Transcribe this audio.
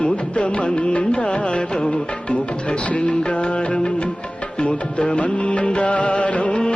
ముద్ద మందారం ముగ్ధ శృంగారం ముద్ద మందారం.